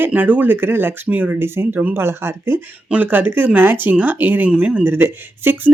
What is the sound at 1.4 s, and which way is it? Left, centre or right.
Speech, right.